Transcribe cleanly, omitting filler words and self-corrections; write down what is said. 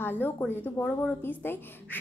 ভালো করে, যেহেতু বড় বড় পিস তাই।